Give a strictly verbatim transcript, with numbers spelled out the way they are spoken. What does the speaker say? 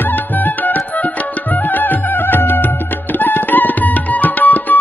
(no speech)